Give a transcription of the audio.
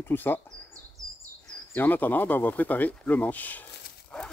Tout ça. Et en attendant, on va préparer le manche.